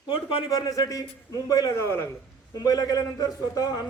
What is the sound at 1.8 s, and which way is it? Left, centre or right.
Speech, left.